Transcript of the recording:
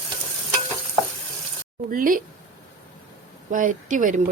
ഉള്ളി വഴറ്റി വരുമ്പോൾ.